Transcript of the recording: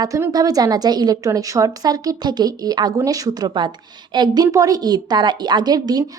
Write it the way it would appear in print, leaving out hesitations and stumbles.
প্রাথমিকভাবে জানা যায়, electronic short circuit থেকেই এই আগুনের সূত্রপাত। একদিন পরে ঈদ, তারা আগের দিন।